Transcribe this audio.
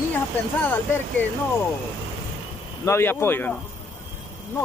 Tenía pensada al ver que no había apoyo, ¿no? No.